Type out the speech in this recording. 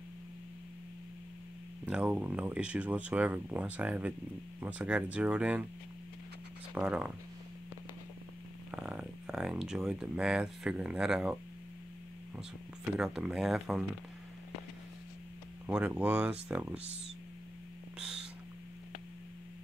No issues whatsoever. Once I got it zeroed in, spot on. I enjoyed the math, figuring that out. Once I figured out the math on what it was, that was.